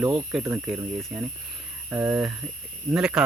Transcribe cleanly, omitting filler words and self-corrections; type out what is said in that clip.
ലോക്കായിട്ട് നിൽക്കുകയായിരുന്നു കേസ്. ഞാൻ ഇന്നലെ.